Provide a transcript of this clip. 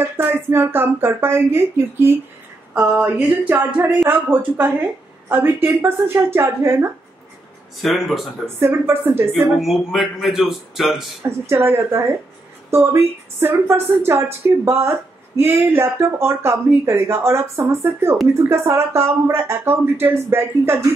लगता है इसमें और काम कर पाएंगे, क्योंकि ये जो चार्जर है खराब हो चुका है। अभी 10% शायद चार्ज है ना, 7% है। 7% है, वो मूवमेंट में जो चार्ज अच्छा चला जाता है। तो अभी 7% चार्ज के बाद ये लैपटॉप और काम नहीं करेगा। और आप समझ सकते हो मिथुन का सारा काम, हमारा account details, banking का।